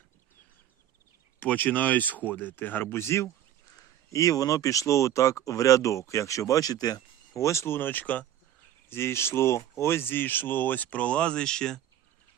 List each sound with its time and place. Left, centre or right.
1.4 s speech: left
7.4 s speech: left
8.9 s speech: left; by 11.8 s centre